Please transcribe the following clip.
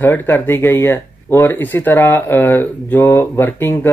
कर दी गई है। और इसी तरह जो वर्किंग।